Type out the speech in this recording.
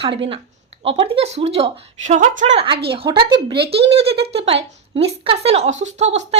ছাড়বে না। অপরদিকে সূর্য শহর ছাড়ার আগে হঠাৎই ব্রেকিং নিউজে দেখতে পায় মিসকা সেন অসুস্থ অবস্থায়।